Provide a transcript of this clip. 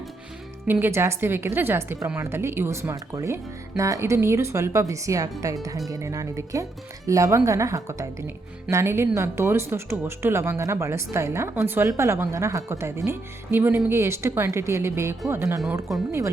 ನಿಮಗೆ ಜಾಸ್ತಿ ಬೇಕಿದ್ದರೆ ಜಾಸ್ತಿ ಪ್ರಮಾಣದಲ್ಲಿ ಯೂಸ್ ಮಾಡ್ಕೊಳ್ಳಿ. ಇದು ನೀರು ಸ್ವಲ್ಪ ಬಿಸಿ ಆಗ್ತಾ ಇದ್ದ ಹಾಗೇ ನಾನು ಇದಕ್ಕೆ ಲವಂಗನ ಹಾಕೋತಾ ಇದ್ದೀನಿ. ನಾನಿಲ್ಲಿ ತೋರಿಸಿದಷ್ಟು ಅಷ್ಟು ಲವಂಗನ ಬಳಸ್ತಾ ಇಲ್ಲ, ಒಂದು ಸ್ವಲ್ಪ ಲವಂಗನ ಹಾಕೋತಾ ಇದ್ದೀನಿ. ನೀವು ನಿಮಗೆ ಎಷ್ಟು ಕ್ವಾಂಟಿಟಿಯಲ್ಲಿ ಬೇಕು ಅದನ್ನು ನೋಡಿಕೊಂಡು ನೀವು.